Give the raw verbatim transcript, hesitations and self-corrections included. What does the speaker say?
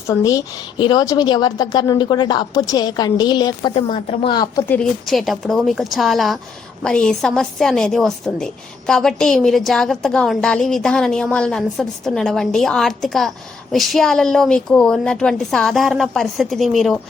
వస్తుంది. ఈరోజు మీరు ఎవరి దగ్గర నుండి కూడా అప్పు చేయకండి. లేకపోతే మాత్రము ఆ అప్పు తిరిగి ఇచ్చేటప్పుడు మీకు చాలా మరి సమస్య అనేది వస్తుంది. కాబట్టి మీరు జాగ్రత్తగా ఉండాలి. విధాన నియమాలను అనుసరిస్తూ నడవండి. ఆర్థిక విషయాలలో మీకు ఉన్నటువంటి సాధారణ పరిస్థితిని మీరు.